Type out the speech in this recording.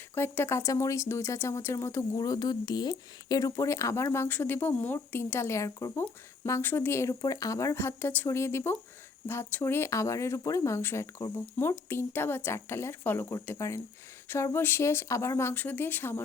কয়েকটা কাঁচামরিচ, 2 চা চামচের মতো গুঁড়ো দুধ দিয়ে এর উপরে আবার মাংস দিব। মোট 3টা লেয়ার করব। মাংস দিয়ে এর উপরে আবার ভাতটা ছড়িয়ে দিব। ভাত ছড়িয়ে আবার এর উপরে মাংস অ্যাড করব। মোট 3টা বা 4টা লেয়ার ফলো করতে পারেন। সর্বশেষ আবার মাংস দিয়ে সামান্য।